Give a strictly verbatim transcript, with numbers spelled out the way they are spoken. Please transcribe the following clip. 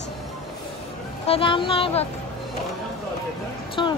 Kalemler bak. Tur.